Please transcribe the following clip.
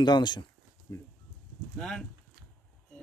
Danışın. Mən.